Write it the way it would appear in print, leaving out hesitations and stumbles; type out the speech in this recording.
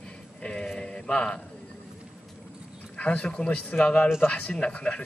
まあ繁殖の質が上がると走んなくなる。